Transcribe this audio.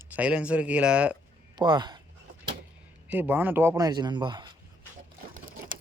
Silencer கீழே. பா, ஏய், பானட் ஓப்பன் ஆயிடுச்சு நண்பா.